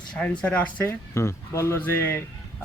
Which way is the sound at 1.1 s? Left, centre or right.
Left.